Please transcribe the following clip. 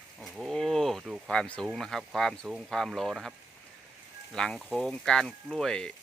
โอ้โห ดูความสูงนะครับ ความสูงความหล่อนะครับ หลังโค้งก้านกล้วย